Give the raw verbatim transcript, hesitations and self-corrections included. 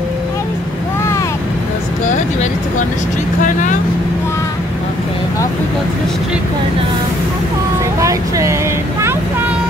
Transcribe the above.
It was good. It was good? You ready to go on the streetcar now? Yeah. Okay, off we go to the streetcar now. Okay. Say bye, train. Bye, train.